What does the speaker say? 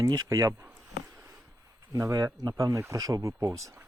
Ніжка, я б напевно і пройшов би повз.